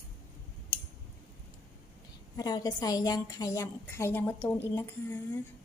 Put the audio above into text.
เราจะใส่ยางไข่ยางมะตูมอีกนะคะ